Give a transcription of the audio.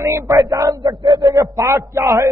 नहीं पहचान सकते थे कि पाक क्या है।